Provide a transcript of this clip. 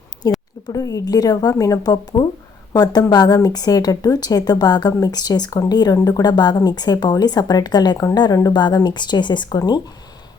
ఇప్పుడు ఇడ్లీ రవ్వ, మినపప్పు మొత్తం బాగా మిక్స్ అయ్యేటట్టు చేత్తో బాగా మిక్స్ చేసుకోండి. ఈ రెండు కూడా బాగా మిక్స్ అయిపోవాలి, సపరేట్గా లేకుండా రెండు బాగా మిక్స్ చేసేసుకొని.